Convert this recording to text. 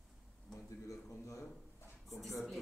Mandibular condyle compared to.